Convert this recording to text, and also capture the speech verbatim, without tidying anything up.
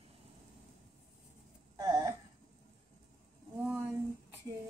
Uh, one, two.